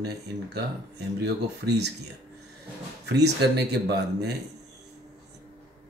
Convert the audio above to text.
ने इनका एम्ब्रियो को फ्रीज़ किया। फ्रीज़ करने के बाद में।